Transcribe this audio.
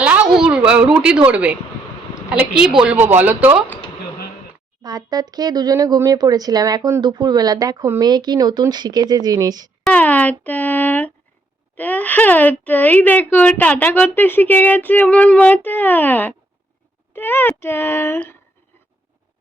ও রুটি ধরবে, তাহলে কি বলবো বলো তো? ভাত টাত খেয়ে দুজনে ঘুমিয়ে পড়েছিলাম। এখন দুপুরবেলা দেখো মেয়ে কি নতুন শিখেছে জিনিস। টাটা টাটা, এই দেখো টাটা করতে শিখে গেছে আমার মাটা। টাটা।